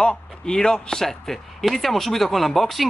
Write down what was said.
Hero 7. Iniziamo subito con l'unboxing.